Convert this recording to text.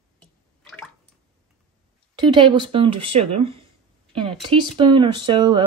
2 tablespoons of sugar, and a teaspoon or so